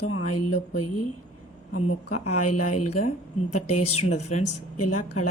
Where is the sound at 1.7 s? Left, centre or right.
Left.